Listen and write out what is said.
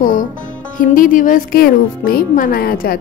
को हिंदी दिवस के रूप में मनाया जाता।